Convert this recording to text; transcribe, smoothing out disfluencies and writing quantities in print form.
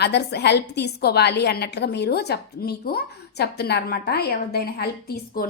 Others help తీసుకోవాలి అన్నట్లుగా మీకు చెప్తున్నారన్నమాట. ఎవరిదైనా హెల్ప్ తీసుకోండి.